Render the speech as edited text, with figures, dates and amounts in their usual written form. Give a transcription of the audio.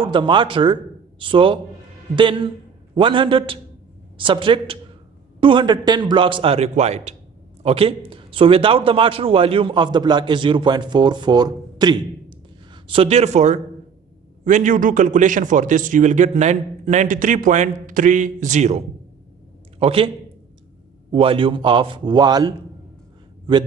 The mortar, so then 100 subtract 210 blocks are required. Okay, so without the mortar, volume of the block is 0.443. So therefore, when you do calculation for this, you will get 93.30. Okay, volume of wall.